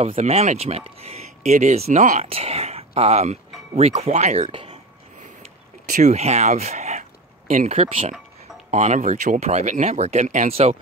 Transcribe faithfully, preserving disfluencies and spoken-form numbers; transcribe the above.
Of the management. It is not um, required to have encryption on a virtual private network. And, and so